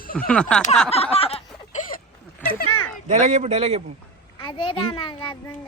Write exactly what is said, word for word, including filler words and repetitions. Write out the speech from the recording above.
Dialogue చెప్పు, dialogue చెప్పు. అదే నాకు అర్థం.